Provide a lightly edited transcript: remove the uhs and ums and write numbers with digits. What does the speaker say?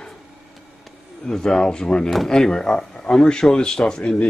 The valves went in. Anyway, I'm going to show this stuff in the